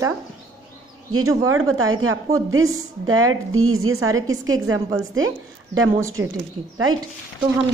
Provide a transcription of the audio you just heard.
ये जो वर्ड बताए थे आपको, this, that, these, ये सारे किसके एग्जाम्पल्स थे? डेमोन्स्ट्रेटिव के, राइट। तो हम।